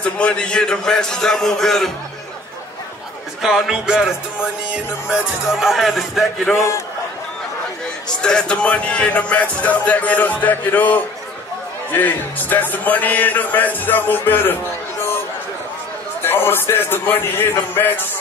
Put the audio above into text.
The money in the matches, I move better. It's called New Better. The money in the matches, I had to stack it up. Stack the money in the matches, I stack it up, stack it up. Yeah, stack the money in the matches, I move better. I'ma stack the money in the matches.